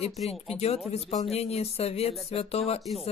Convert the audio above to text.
И приведет в исполнение совет святого.